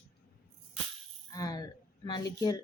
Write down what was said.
আর মালিকের।